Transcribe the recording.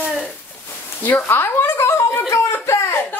I want to go home and go to bed!